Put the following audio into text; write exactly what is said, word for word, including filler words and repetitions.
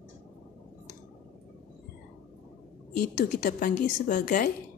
Itu kita panggil sebagai.